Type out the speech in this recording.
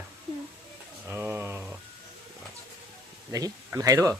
ও আচ্ছা। দেখি আমি খাইয়ে দেবো।